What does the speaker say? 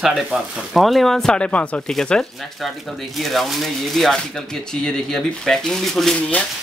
550 रुपए। Only one 550। ठीक है sir. Next article देखिए राउंड में, ये भी आर्टिकल की अच्छी, ये देखिए अभी पैकिंग भी खुली नहीं है।